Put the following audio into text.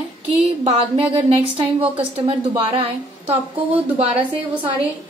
कि बाद में अगर नेक्स्ट टाइम वो कस्टमर दोबारा आए तो आपको वो दोबारा से वो सारे।